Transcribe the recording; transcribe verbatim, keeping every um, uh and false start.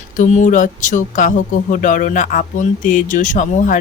তুমু রচ্ছ কাহ কোহ ডরনা আপন তেজ সমহার।